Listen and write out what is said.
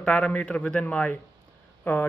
Parameter within my